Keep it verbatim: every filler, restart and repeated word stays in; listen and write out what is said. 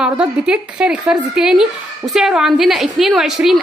معروضات بتك خارج فرز تاني، وسعره عندنا اتنين وعشرين.